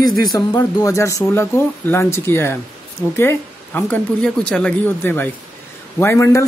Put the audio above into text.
दिसंबर 2016 को लॉन्च किया है। ओके, हम कानपुरिया कुछ अलग ही होते हैं भाई। वायुमंडल।